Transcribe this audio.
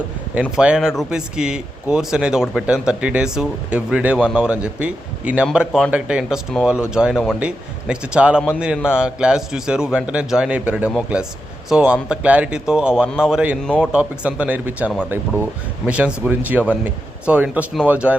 నేను 500 రూపీస్కి కోర్స్ అనేది ఒకటి పెట్టాను, 30 days everyday 1 hour అని చెప్పి. ఈ నెంబర్కి కాంటాక్ట్ అయ్యి ఇంట్రెస్ట్ ఉన్న వాళ్ళు జాయిన్ అవ్వండి. నెక్స్ట్ చాలామంది నిన్న క్లాస్ చూశారు, వెంటనే జాయిన్ అయిపోయారు demo class. So అంత క్లారిటీతో ఆ 1 అవరే ఎన్నో టాపిక్స్ అంతా నేర్పించాను అనమాట. ఇప్పుడు మిషన్స్ గురించి అవన్నీ. సో ఇంట్రెస్ట్ ఉన్న వాళ్ళు జాయిన్.